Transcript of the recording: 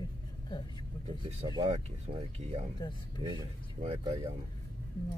Тут и собаки, смотри, какие ямы. Видишь, смотри, какая яма. Ну.